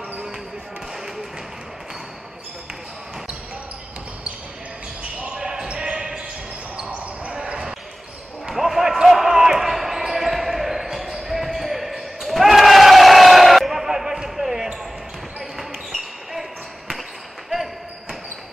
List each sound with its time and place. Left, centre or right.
5.2 s basketball bounce: right
6.8 s basketball bounce: right
8.5 s basketball bounce: centre